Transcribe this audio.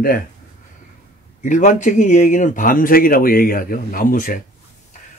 일반적인 얘기는 밤색이라고 얘기하죠. 나무색.